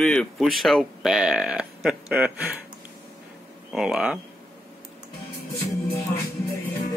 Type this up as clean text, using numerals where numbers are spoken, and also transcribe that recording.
Puxa o pé. Vamos lá.